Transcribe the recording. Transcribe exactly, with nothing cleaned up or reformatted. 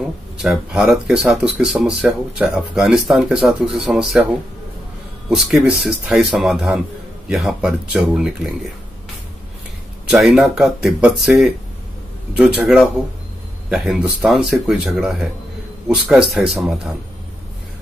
चाहे भारत के साथ उसकी समस्या हो, चाहे अफगानिस्तान के साथ उसकी समस्या हो, उसके भी स्थायी समाधान यहां पर जरूर निकलेंगे। चाइना का तिब्बत से जो झगड़ा हो या हिंदुस्तान से कोई झगड़ा है, उसका स्थायी समाधान।